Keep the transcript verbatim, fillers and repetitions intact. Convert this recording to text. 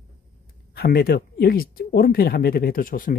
한 매듭, 여기 오른편에 한 매듭 해도 좋습니다.